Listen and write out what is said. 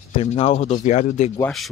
Terminal rodoviário de Guaxupé.